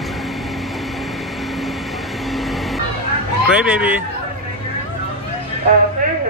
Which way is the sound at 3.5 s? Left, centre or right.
Centre.